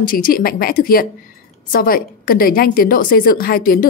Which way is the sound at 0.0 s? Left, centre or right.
Left.